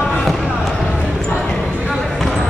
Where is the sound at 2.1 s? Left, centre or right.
Centre.